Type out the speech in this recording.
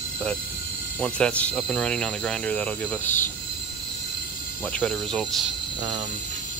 But once that's up and running on the grinder, that'll give us much better results.